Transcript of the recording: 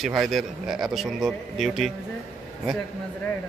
ভাইদের এত সুন্দর ডিউটি।